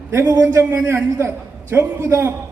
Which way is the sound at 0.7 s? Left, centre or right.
Right.